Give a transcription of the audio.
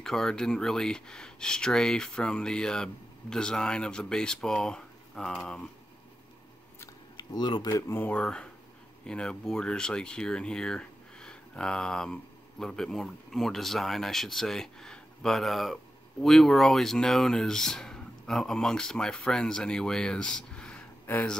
Card didn't really stray from the design of the baseball. A little bit more, you know, borders like here and here. A little bit more design, I should say. But we were always known as, amongst my friends anyway, as